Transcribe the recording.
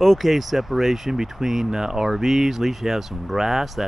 Okay separation between RVs. At least you have some grass.